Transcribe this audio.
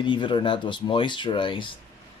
Believe it or not, was moisturized.